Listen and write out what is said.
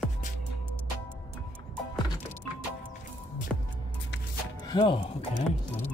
Oh, okay.